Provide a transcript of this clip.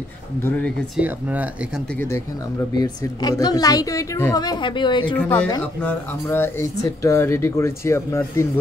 ধরে রেখেছি। আপনারা এখান থেকে দেখেন আমরা বিয়ের সেটগুলো দেখাচ্ছি। লাইট ওয়েটেরও হবে, হেভি ওয়েটেরও পাবেন। আপনার আমরা এই সেটটা রেডি করেছি আপনার 3।